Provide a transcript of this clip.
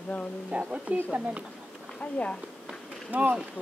Sä voit siitä mennä. Ai jaa. Noin.